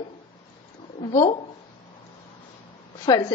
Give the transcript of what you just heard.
वो फर्ज।